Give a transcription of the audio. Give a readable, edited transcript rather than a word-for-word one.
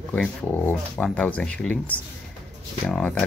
Going for 1,000 shillings. You know, that.